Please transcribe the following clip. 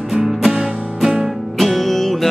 D'una.